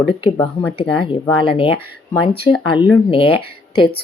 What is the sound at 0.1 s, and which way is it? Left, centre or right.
Speech, left.